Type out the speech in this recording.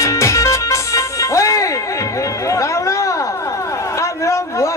ભાઈ રાવણા, આ મેળા ભુવા.